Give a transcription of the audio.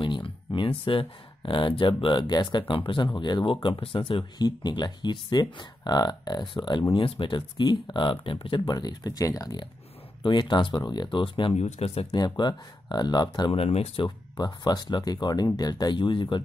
Means जब gas का compression हो गया तो वो कंप्रेशन से हीट निकला, हीट से एल्यूमिनियम मेटल्स की टेम्परेचर बढ़ गई, उस पर चेंज आ गया, तो ये ट्रांसफर हो गया। तो उसमें हम यूज कर सकते हैं आपका law of thermodynamics, जो फर्स्ट लॉ के according delta U is equal।